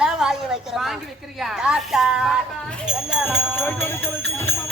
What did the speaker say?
வாங்கி வைக்கிறேன். வாங்கி வைக்கிறியா? டாட்டா. கல்யாணம். போயிட்டு வந்து.